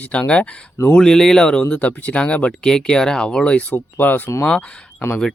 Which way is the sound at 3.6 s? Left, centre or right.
Left.